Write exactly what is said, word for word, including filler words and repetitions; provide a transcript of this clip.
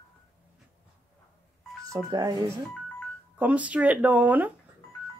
So guys, come straight down.